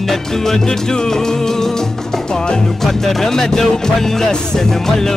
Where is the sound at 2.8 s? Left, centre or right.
Centre.